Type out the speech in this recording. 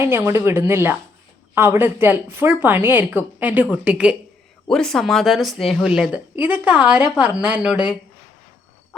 ഇനി അങ്ങോട്ട് വിടുന്നില്ല. അവിടെ എത്തിയാൽ ഫുൾ പണിയായിരിക്കും എന്റെ കുട്ടിക്ക്. ഒരു സമാധാനം സ്നേഹമില്ലത്. ഇതൊക്കെ ആരാ പറഞ്ഞ എന്നോട്?